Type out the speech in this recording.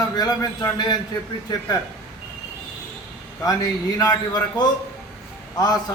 విరమించండి అని చెప్పి చెప్పారు. కానీ ఈనాటి వరకు ఆ